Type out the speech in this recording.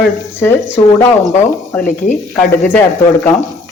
ഒഴിച്ച് ചൂടാവുമ്പോൾ അതിലേക്ക് കടുക് ചേർത്ത് കൊടുക്കാം.